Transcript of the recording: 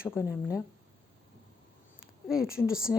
Çok önemli. Ve üçüncüsüne.